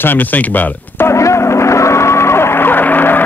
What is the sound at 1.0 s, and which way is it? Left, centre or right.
Music, left.